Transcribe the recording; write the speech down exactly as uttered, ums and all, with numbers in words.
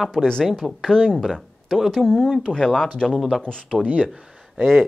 Por exemplo, cãibra. Então eu tenho muito relato de aluno da consultoria é,